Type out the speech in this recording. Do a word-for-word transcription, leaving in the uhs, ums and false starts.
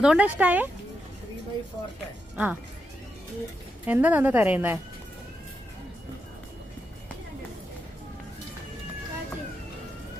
അതുകൊണ്ടാ ഇഷ്ടായേ? ആ, എന്താ നന്ദ തരയുന്നേ?